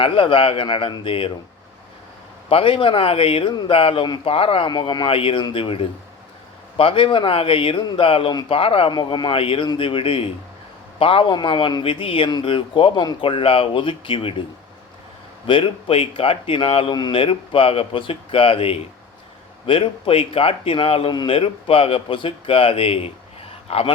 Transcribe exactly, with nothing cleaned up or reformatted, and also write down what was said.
நல்லதாக நடந்தேறும். பகைவனாக இருந்தாலும் பாராமுகமாயிருந்து விடு. பகைவனாக இருந்தாலும் பாராமுகமாயிருந்து விடு. பாவம் அவன் விதி என்று கோபம் கொள்ளா ஒதுக்கிவிடு. வெறுப்பை காட்டினாலும் நெருப்பாக பொசுக்காதே. வெறுப்பை காட்டினாலும் நெருப்பாக பொசுக்காதே. அவன்.